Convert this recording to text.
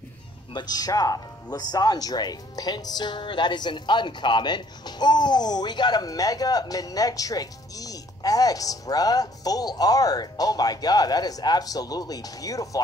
Machop, Lysandre, Pinsir, that is an uncommon. Ooh, we got a Mega Manectric EX, bruh. Full art. Oh my god, that is absolutely beautiful.